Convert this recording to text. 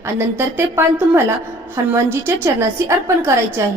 आणि नंतर ते पान तुम्हाला हनुमानजीच्या चरणाशी अर्पण करायचे आहे.